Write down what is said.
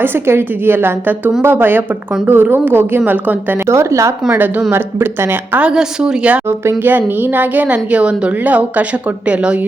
Voice ಕೇಳ್ತಿದೀಯಲ್ಲ ಅಂತ ತುಂಬಾ ಭಯ ಪಟ್ಕೊಂಡು ರೂಮ್ಗೆ ಹೋಗಿ ಮಲ್ಕೊಂತಾನೆ. ಡೋರ್ ಲಾಕ್ ಮಾಡೋದು ಮರ್ತ್ ಬಿಡ್ತಾನೆ. ಆಗ ಸೂರ್ಯ, ಪೆಂಗ್ಯ, ನೀನಾಗೆ ನನ್ಗೆ ಒಂದೊಳ್ಳೆ ಅವಕಾಶ ಕೊಟ್ಟೆಲ್ಲೋ.